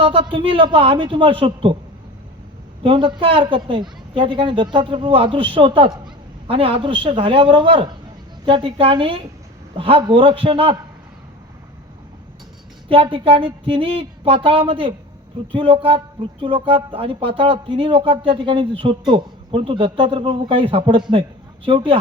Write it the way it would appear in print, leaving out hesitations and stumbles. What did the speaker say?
आता तुम्ही लपा, आम्ही तुम्हाला शोधतो. ते म्हणतात काय हरकत नाही. त्या ठिकाणी दत्तात्रय प्रभू अदृश्य होतात आणि अदृश्य झाल्याबरोबर त्या ठिकाणी हा गोरक्षनाथ त्या ठिकाणी तिन्ही पाताळामध्ये, पृथ्वीलोकात, मृत्यूलोकात आणि पाताळात, तिन्ही लोकात त्या ठिकाणी शोधतो, परंतु दत्तात्रय प्रभू काही सापडत नाहीत. शेवटी.